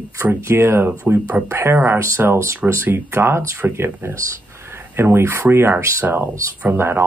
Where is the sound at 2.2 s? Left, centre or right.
Right.